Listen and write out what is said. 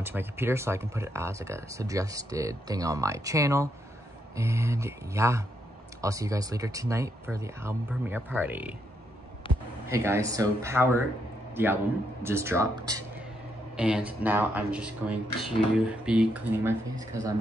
To my computer so I can put it as like a suggested thing on my channel. And yeah, I'll see you guys later tonight for the album premiere party. Hey guys, so Power, the album, just dropped. And now I'm just going to be cleaning my face because I'm